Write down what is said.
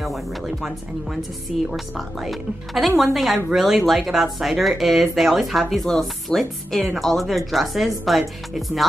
No one really wants anyone to see or spotlight. I think one thing I really like about Cider is they always have these little slits in all of their dresses, but it's not